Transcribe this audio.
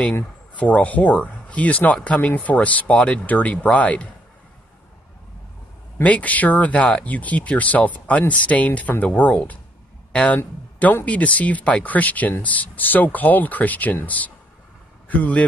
For a whore. He is not coming for a spotted, dirty bride. Make sure that you keep yourself unstained from the world. And don't be deceived by Christians, so-called Christians, who live